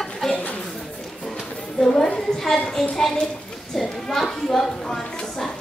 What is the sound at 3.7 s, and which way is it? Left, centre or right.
A woman's voice, centre.